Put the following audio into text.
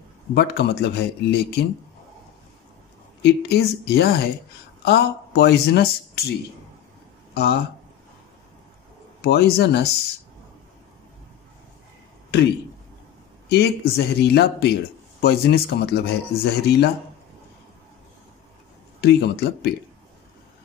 But का मतलब है लेकिन, it is यह है, a poisonous tree, a poisonous tree एक जहरीला पेड़। पॉइजनस का मतलब है जहरीला, ट्री का मतलब पेड़।